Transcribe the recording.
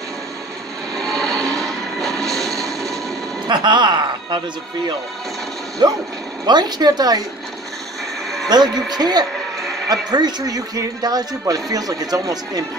Haha! How does it feel? No! Why can't I? Well, you can't. I'm pretty sure you can dodge it, but it feels like it's almost impossible.